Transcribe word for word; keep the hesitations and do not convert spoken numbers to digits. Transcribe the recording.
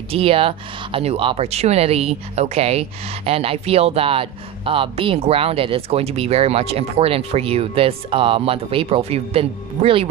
Idea, a new opportunity, okay? And I feel that uh, being grounded is going to be very much important for you this uh, month of April. If you've been really,